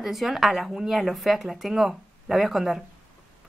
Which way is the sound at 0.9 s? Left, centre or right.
Centre.